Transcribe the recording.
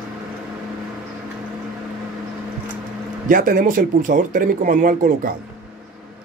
Ya tenemos el pulsador térmico manual colocado.